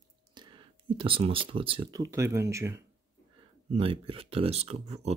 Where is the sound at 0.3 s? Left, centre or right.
Centre.